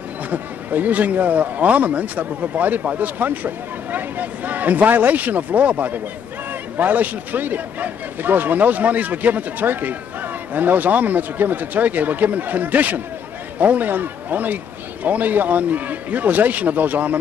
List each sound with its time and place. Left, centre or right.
0.3 s speech: right